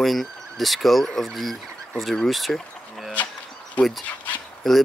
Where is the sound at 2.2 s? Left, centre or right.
Centre.